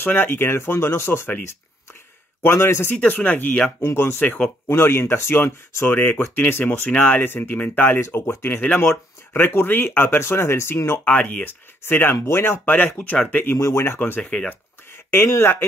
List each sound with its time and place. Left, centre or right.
0.0 s speech: left
2.4 s speech: left
2.9 s speech: left
3.8 s speech: left
5.9 s speech: left
8.0 s speech: left
8.5 s speech: left
9.3 s speech: left
10.9 s speech: left
12.2 s speech: left
13.6 s speech: left
13.9 s speech: left
15.2 s speech: left